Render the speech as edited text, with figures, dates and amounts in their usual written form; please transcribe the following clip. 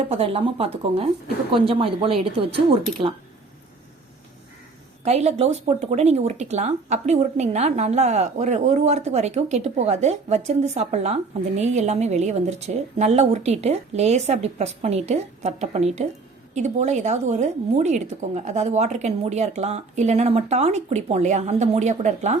பதம் இல்லாமல் பார்த்துக்கோங்க. இப்போ கொஞ்சமாக இது போல் எடுத்து வச்சு உருட்டிக்கலாம். கையில் க்ளவுஸ் போட்டு கூட நீங்கள் உருட்டிக்கலாம். அப்படி உருட்டினீங்கன்னா நல்லா ஒரு வாரத்துக்கு வரைக்கும் கெட்டு போகாது, வச்சிருந்து சாப்பிட்லாம். அந்த நெய் எல்லாமே வெளியே வந்துருச்சு. நல்லா உருட்டிட்டு லேசாக அப்படி ப்ரெஸ் பண்ணிட்டு தட்டை பண்ணிட்டு இது போல் ஏதாவது ஒரு மூடி எடுத்துக்கோங்க. அதாவது வாட்டர் can மூடியாக இருக்கலாம், இல்லைன்னா நம்ம டானிக் குடிப்போம் இல்லையா, அந்த மூடியாக கூட இருக்கலாம்.